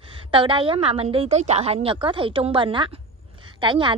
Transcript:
Từ đây á, mà mình đi tới chợ Hạnh Nhật á, thì trung bình á cả nhà.